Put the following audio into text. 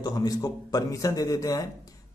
तो हम इसको परमिशन दे देते हैं।